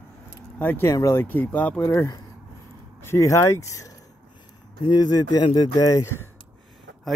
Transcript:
I can't really keep up with her. She hikes. Usually at the end of the day, I